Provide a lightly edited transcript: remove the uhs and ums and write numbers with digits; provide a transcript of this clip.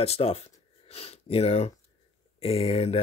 Stuff, you know. And